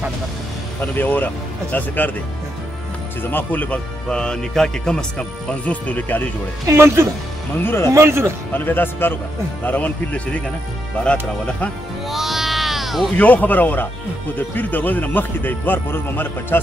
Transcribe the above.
نو بیا وره داسې کار دی چې زما خور په نکاح کې کم از کم 50 تولې کالي جوړې. منظوره. منظوره ده. منظوره. نو بیا داسې کار وکړه، دا روان پیر له شریک نه بارات راوله. ښه، خو یو خبره وره، خو د پیر د ورځې نه مخکې د اتوار په ورځ به ماله 50.